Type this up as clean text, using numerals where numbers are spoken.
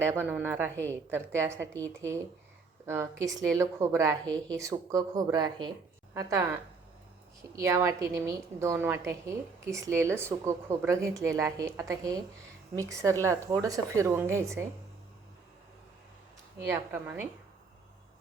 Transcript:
बनवणार आहे, तर त्यासाठी इथे किसलेलं खोबरं आहे, हे सुक्कं खोबरं आहे. आता या वाटीने मी 2 वाट्या हे किसलेलं सुकं खोबरं घेतलेलं आहे. आता हे मिक्सरला थोडंसं फिरवून घ्यायचं आहे याप्रमाणे.